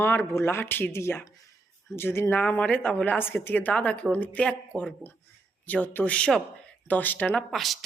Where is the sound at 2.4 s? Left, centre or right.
Centre.